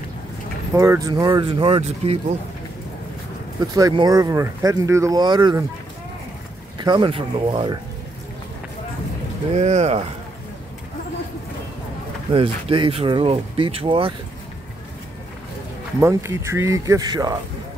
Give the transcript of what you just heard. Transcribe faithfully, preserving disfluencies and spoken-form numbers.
Hordes and hordes and hordes of people. Looks like more of them are heading to the water than coming from the water. Yeah. Nice day for a little beach walk. Monkey Tree Gift Shop.